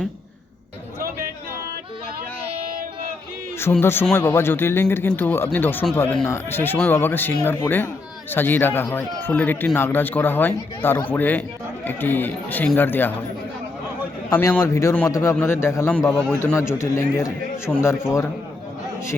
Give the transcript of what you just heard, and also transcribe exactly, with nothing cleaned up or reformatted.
সন্ধ্যার সময় বাবা জ্যোতির্লিঙ্গের কিন্তু আপনি দর্শন পাবেন না। সেই সময় বাবাকে সিঙ্গার পরে সাজিয়ে রাখা হয়, ফুলের একটি নাগরাজ করা হয়, তার উপরে একটি সিঙ্গার দেওয়া হয়। আমি আমার ভিডিওর মাধ্যমে আপনাদের দেখালাম বাবা বৈদ্যনাথ জ্যোতির্লিঙ্গের সন্ধ্যার পর।